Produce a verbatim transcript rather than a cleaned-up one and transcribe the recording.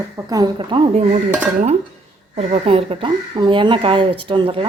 ஒரு பக்கம் இருக்கட்டும், அப்படியே மூடி வச்சிடலாம். ஒரு பக்கம் இருக்கட்டும். நம்ம எண்ணெய் காய வச்சுட்டு வந்துடலாம்.